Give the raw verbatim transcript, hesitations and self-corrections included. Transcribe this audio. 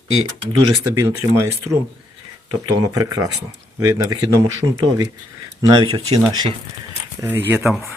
І дуже стабільно тримає струм, тобто воно прекрасно. Ви на вихідному шунтові, навіть оці наші е, є там.